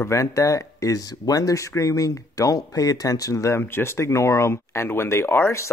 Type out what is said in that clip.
Prevent that is when they're screaming, don't pay attention to them, just ignore them. And when they are